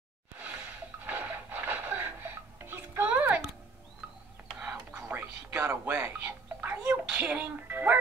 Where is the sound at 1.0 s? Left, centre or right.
Right.